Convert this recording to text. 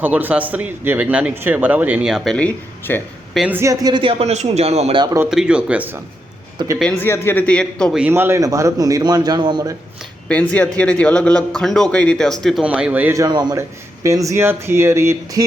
ખગોળશાસ્ત્રી જે વૈજ્ઞાનિક છે, બરાબર, એની આપેલી છે. પેન્ઝિયા થિયરીથી આપણને શું જાણવા મળે? આપણો ત્રીજો ક્વેશ્ચન. તો કે પેન્ઝિયા થિયરીથી એક તો હિમાલય અને ભારતનું નિર્માણ જાણવા મળે. પેન્ઝિયા થિયરીથી અલગ અલગ ખંડો કઈ રીતે અસ્તિત્વમાં આવ્યા એ જાણવા મળે. પેન્ઝિયા થિયરીથી.